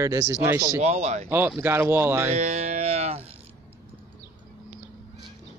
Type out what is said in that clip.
There's this nice walleye. Oh, we got a walleye. Yeah.